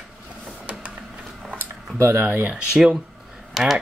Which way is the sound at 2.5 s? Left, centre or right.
Centre.